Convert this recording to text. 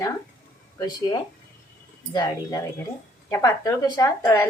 ना कशी आहे जाडीला वगैरे. या पातळ कशा तळायला.